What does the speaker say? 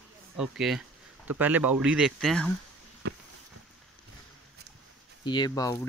Okay, तो पहले बावड़ी देखते हैं हम। ये बावड़ी।